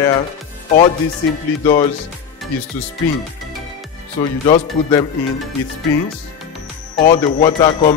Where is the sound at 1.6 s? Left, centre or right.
Centre.